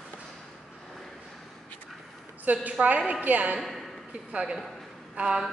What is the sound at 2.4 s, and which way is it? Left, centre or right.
A woman's voice, right.